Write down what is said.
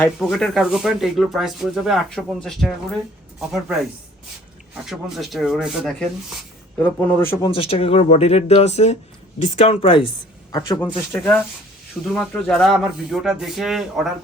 Side পকেটের cargo pant, এগুলো price পড়ে যাবে 850 টাকা করে, অফার প্রাইস 850 টাকা করে। এটা দেখেন, এগুলো 1550 টাকা করে বডি রেট দেওয়া আছে, ডিসকাউন্ট প্রাইস 850 টাকা। শুধুমাত্র যারা আমার ভিডিওটা দেখে অর্ডার।